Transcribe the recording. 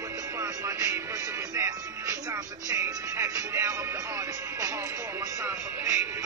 What defines my name? First it was nasty, but times have changed. Ask me now, I'm the artist. For hardcore, my sign for pain.